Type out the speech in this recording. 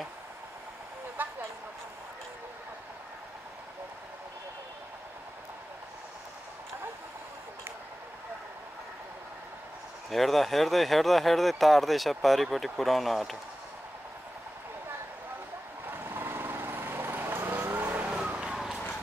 हेर्दा हेर्दै हेर्दा हेर्दै तार्दैछ, पारिपट्टि पुर्याउन आँट्यो।